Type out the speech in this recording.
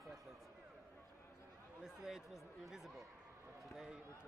Athlete. Yesterday it was invisible, but today it